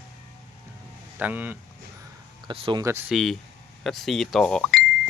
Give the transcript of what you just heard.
ทั้ง คัดทรงคัดซีคัดซีต่อ